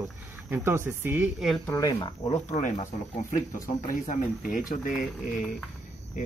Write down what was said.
Entonces, si el problema o los problemas o los conflictos son precisamente hechos de